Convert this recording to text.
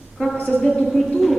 Как создать ту культуру,